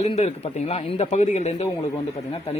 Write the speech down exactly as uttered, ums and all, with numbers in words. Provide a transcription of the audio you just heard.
இருந்து இருக்கு பார்த்தீங்களா, இந்த பகுதிகளிலிருந்து உங்களுக்கு வந்து பார்த்தீங்கன்னா தண்ணீர்.